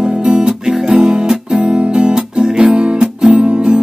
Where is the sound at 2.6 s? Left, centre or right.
Right.